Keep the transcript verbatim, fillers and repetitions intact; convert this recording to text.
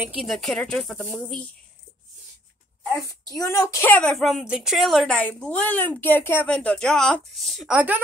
Ranking the characters for the movie. If you know Kevin from the trailer, I will give Kevin the job. I'm gonna.